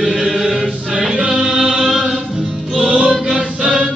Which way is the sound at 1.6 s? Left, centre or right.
Right.